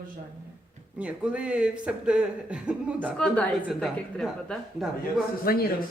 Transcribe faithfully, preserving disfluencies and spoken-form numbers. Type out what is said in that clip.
Бажання. Ні, коли все буде, ну да, коли буде, да, Складається так, як треба, да? А як Да, буває. Планировать.